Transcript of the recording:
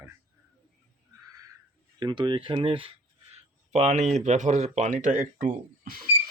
কিন্তু এখানের পানি ব্যবহারের পানিটা একটু।